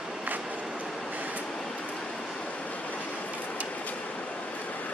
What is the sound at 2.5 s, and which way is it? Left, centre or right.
Vehicle, left.